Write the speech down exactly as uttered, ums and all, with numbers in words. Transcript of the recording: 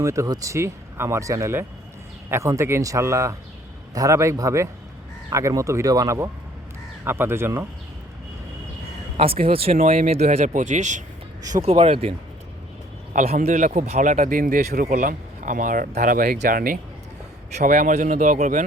নিয়মিত হচ্ছি আমার চ্যানেলে। এখন থেকে ইনশাল্লাহ ধারাবাহিকভাবে আগের মতো ভিডিও বানাবো আপনাদের জন্য। আজকে হচ্ছে নয় মে দু হাজার পঁচিশ, শুক্রবারের দিন। আলহামদুলিল্লাহ, খুব ভালো একটা দিন দিয়ে শুরু করলাম আমার ধারাবাহিক জার্নি। সবাই আমার জন্য দোয়া করবেন।